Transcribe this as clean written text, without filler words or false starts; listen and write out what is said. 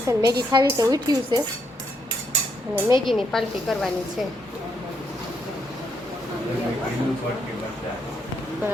Maggi ખાવી છે, ઉઠ્યું છે અને મેગીની પાલટી કરવાની છે.